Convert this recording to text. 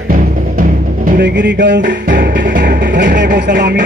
Udayagiri girls झंडे को सलामी।